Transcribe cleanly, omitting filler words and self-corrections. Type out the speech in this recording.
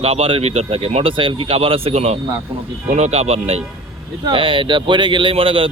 কাভারের ভিতর থাকে। মোটরসাইকেল কি কাভার আছে কোনো? না, কোনো কিছু। কোনো কাভার নাই। হ্যাঁ, এটা পড়ে গেলেই মনে করে।